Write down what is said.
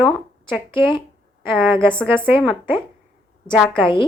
ಚಕ್ಕೆ, ಗಸಗಸೆ ಮತ್ತು ಜಾಕಾಯಿ.